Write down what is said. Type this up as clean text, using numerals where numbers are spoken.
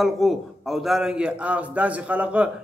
خلقو او دارنګه داسې خلق.